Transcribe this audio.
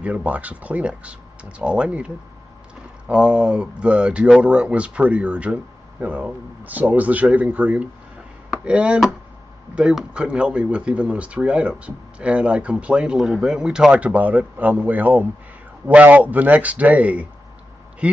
Get a box of Kleenex. That's all I needed. The deodorant was pretty urgent, you know, so was the shaving cream. And they couldn't help me with even those three items. And I complained a little bit, and we talked about it on the way home. Well, the next day, he